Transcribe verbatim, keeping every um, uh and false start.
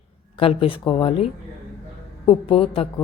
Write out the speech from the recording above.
కలిపేసుకోవాలి. ఉప్పు తక్కువ.